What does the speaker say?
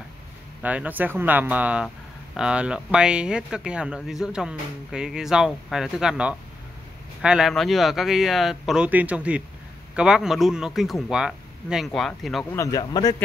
Đấy, nó sẽ không làm bay hết các cái hàm lượng dinh dưỡng trong cái rau hay là thức ăn đó. Hay là em nói như là các cái protein trong thịt, các bác mà đun nó kinh khủng quá, nhanh quá thì nó cũng làm gì ạ? Mất hết.